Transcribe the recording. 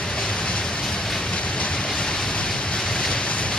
(no speech)